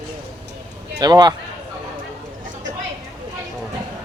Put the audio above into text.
ได้ปะวะ